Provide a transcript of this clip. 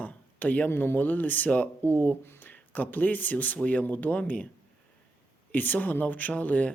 Таємно молилися у каплиці у своєму домі, і цього навчали.